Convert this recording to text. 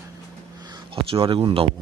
8割軍団。